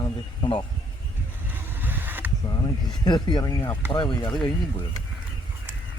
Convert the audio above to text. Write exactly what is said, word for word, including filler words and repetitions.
കണ്ടോ, സാധനം കയറി ഇറങ്ങി അപ്പുറേ പോയി. അത് കഴിഞ്ഞും പോയി കേട്ടോ.